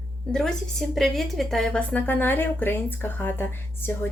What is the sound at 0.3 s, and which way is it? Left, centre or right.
A woman's voice, centre.